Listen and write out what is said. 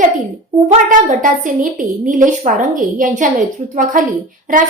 तालुक्यातील उबाठा गटाचे नेते निलेश वारंगे यांच्या नेतृत्वाखाली.